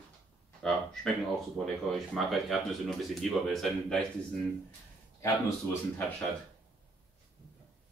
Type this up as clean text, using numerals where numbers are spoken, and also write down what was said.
Ja, schmecken auch super lecker. Ich mag halt Erdnüsse nur ein bisschen lieber, weil es dann leicht diesen Erdnusssoßen-Touch hat.